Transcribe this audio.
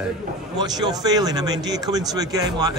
What's your feeling? I mean, do you come into a game like